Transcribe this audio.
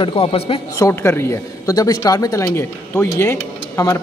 को आपस में शॉर्ट कर रही है। तो जब स्टार में चलाएंगे तो ये हमारे।